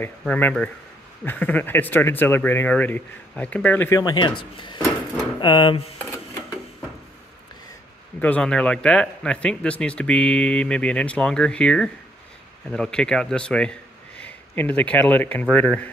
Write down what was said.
Remember, I started celebrating already. I can barely feel my hands. It goes on there like that. And I think this needs to be maybe an inch longer here, and it'll kick out this way into the catalytic converter.